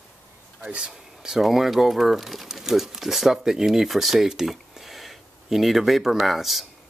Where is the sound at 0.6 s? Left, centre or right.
Centre.